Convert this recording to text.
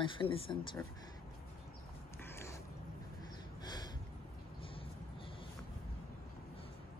My fitness center.